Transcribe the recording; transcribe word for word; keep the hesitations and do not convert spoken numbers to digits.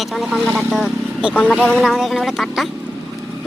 হচ্ছে আমাদের কনভার্টার। তো এই কনভার্টার বন্ধুরা আমাদের এখানে বলে তারটা।